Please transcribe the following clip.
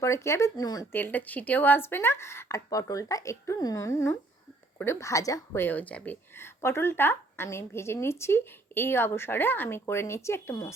পরে কী হবে, নুন তেলটা ছিটেও আসবে না, আর পটলটা একটু নুন নুন করে ভাজা হয়েও যাবে। পটলটা আমি ভেজে নিচ্ছি। এই অবসরে আমি করে নিচ্ছি একটা মশলা।